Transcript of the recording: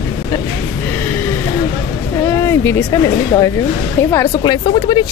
Ai, belisca mesmo, me dói, viu? Tem várias suculentas, são muito bonitinhas.